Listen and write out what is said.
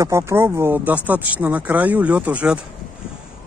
Я попробовал, достаточно на краю, лед уже.